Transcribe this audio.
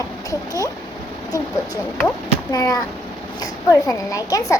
1 থেকে 3 পর্যন্ত আপনারা করে ফেলেন লাইক অ্যান্ড।